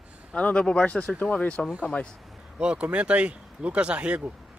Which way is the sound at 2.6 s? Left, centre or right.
Right.